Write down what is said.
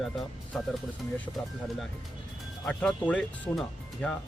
आता सातारा पोलिसांना यश प्राप्त झालेलं आहे. 18 तोळे सोनं ह्या.